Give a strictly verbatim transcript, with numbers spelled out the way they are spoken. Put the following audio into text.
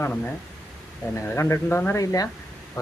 കാണുന്നത്. നിങ്ങൾ കണ്ടിട്ടുണ്ടോയെന്നറിയില്ല.